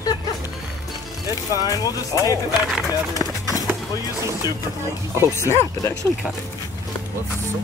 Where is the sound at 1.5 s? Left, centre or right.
Left.